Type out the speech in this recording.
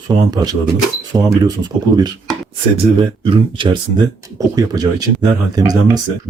Soğan parçaladınız. Soğan biliyorsunuz kokulu bir sebze ve ürün içerisinde koku yapacağı için derhal temizlenmezse.